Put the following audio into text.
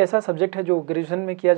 ऐसा सब्जेक्ट है जो ग्रेजुएशन में किया।